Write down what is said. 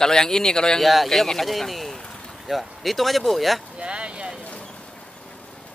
Kalau yang ini, kalau yang kayak ya, iya makanya bukan. Ini. Ya, dihitung aja, Bu, ya. Ya.